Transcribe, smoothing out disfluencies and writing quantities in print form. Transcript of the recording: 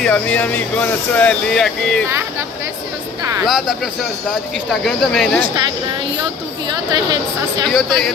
A minha amigona Sueli aqui. Lar da Preciosidade. Lá da Preciosidade, Instagram também, né? Instagram, YouTube e outras redes sociais. E outra